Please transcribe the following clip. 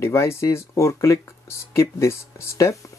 devices or click skip this step.